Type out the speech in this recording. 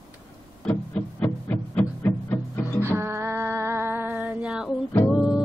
Hanya untuk.